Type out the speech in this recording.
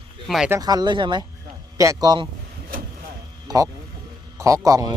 ใหม่ทั้งคันเลยใช่ไหม แกะกล่อง ขอกล่อง